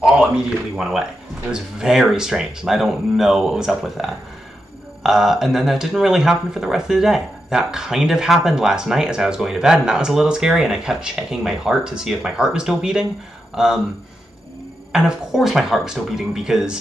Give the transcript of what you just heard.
All immediately went away. It was very strange, and I don't know what was up with that. And then that didn't really happen for the rest of the day. That kind of happened last night as I was going to bed, and that was a little scary, and I kept checking my heart to see if my heart was still beating. And of course my heart was still beating because